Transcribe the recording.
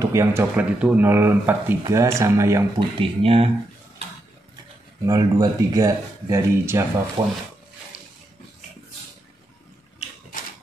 Untuk yang coklat itu 043 sama yang putihnya 023 dari Java Font.